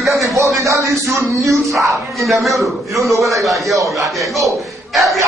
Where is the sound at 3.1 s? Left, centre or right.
Right.